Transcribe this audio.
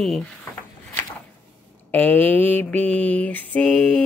A, B, C.